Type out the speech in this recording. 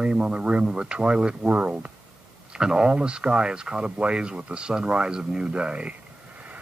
On the rim of a twilit world, and all the sky is caught ablaze with the sunrise of new day.